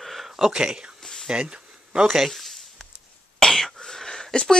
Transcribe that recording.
Okay, then. Okay. It's pretty.